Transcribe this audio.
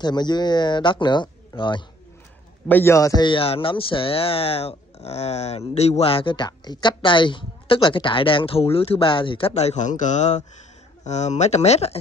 Thêm ở dưới đất nữa. Rồi bây giờ thì Nấm sẽ đi qua cái trại cách đây, tức là cái trại đang thu lứa thứ ba thì cách đây khoảng cỡ mấy trăm mét.